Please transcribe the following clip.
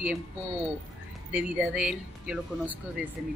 Tiempo de vida de él, yo lo conozco desde